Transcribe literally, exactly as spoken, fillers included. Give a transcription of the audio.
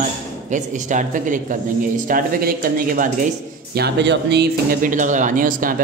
Guys start पे click कर देंगे। स्टार्ट पे क्लिक करने के बाद गाइस यहाँ पे जो अपनी फिंगरप्रिंट लॉक लगानी है उसका यहाँ पे।